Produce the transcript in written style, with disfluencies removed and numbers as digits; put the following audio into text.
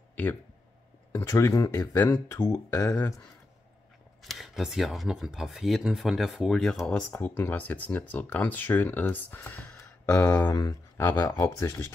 Entschuldigung, eventuell, dass hier auch noch ein paar Fäden von der Folie rausgucken, was jetzt nicht so ganz schön ist. Aber hauptsächlich